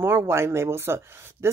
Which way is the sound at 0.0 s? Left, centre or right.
Right.